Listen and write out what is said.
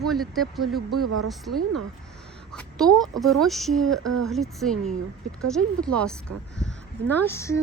Доволі теплолюбива рослина. Хто вирощує гліцинію? Підкажіть, будь ласка, в нашій